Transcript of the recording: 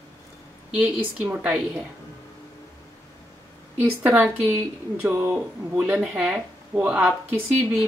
ये इसकी मोटाई है। इस तरह की जो वूलन है वो आप किसी भी